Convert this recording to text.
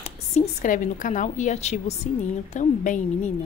Se inscreve no canal e ativa o sininho também, menina.